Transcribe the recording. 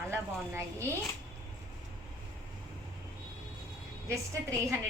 చాలా బాగున్నాయి. జస్ట్ 300.